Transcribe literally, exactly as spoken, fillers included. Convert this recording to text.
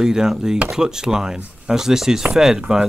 Bleed out the clutch line, as this is fed by